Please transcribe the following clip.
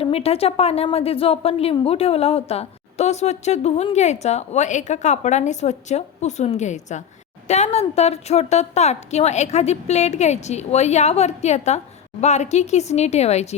मिठाच्या पाण्यामध्ये जो आपण लिंबू ठेवला होता तो स्वच्छ धुवून घ्यायचा व एका कापडाने स्वच्छ पुसून घ्यायचा. त्यानंतर छोटं ताट किंवा एखादी प्लेट घ्यायची व यावरती आता बारकी किसणी ठेवायची.